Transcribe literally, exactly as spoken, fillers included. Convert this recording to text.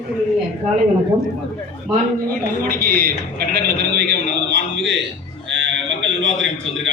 இனிய காலை வணக்கம். மாண்புமிகு கோடிக்கு கட்டடங்களை திறந்து வைக்க நமது மாண்புமிகு அஹ், மக்கள் நல்வாழ்வுத்துறை அமைச்சர் வந்திருக்காங்க.